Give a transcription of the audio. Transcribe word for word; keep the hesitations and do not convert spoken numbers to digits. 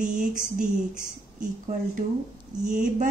Dx dx equal to a by.